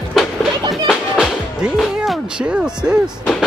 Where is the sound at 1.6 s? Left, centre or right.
Centre.